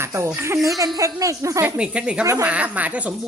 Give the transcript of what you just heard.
โต อันนี้เป็นเทคนิคเลย เทคนิคครับแล้วหมาจะสมบูรณ์